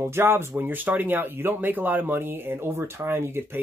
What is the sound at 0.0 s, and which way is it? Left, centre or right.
Speech, right.